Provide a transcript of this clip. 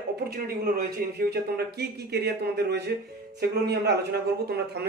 অপরচুনিটিগুলো রয়েছে, in future তোমরা কি কি কেরিয়ার তোমাদের রয়েছে সেগুলো নিয়ে আমরা আলোচনা করবো। তোমরা।